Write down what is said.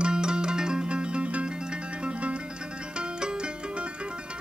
(no speech)